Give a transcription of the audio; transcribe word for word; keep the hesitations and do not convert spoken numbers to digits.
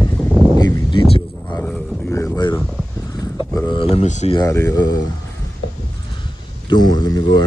Give you details on how to do that later. But uh, let me see how they uh doing. Let me go.